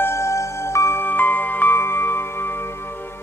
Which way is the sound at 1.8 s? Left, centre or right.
Left.